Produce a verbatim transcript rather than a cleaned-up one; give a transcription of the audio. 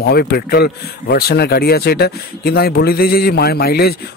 হবে, পেট্রোল ভার্সনের গাড়ি আছে এটা। কিন্তু আমি বলে দিয়েছি যে মাইলেজ।